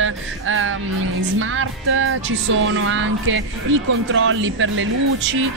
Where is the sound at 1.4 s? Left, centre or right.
Right.